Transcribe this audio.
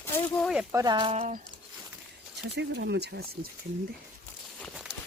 아이고 예뻐라. 저 색을 한번 잡았으면 좋겠는데.